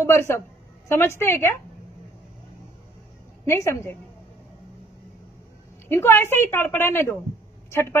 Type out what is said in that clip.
गोबर सब समझते हैं क्या? नहीं समझे। इनको ऐसे ही तड़पड़ाने दो, छटपट।